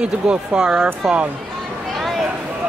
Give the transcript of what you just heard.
Need to go far or fall.